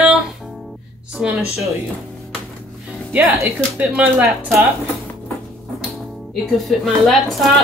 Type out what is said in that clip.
Now, just want to show you. Yeah, it could fit my laptop. It could fit my laptop.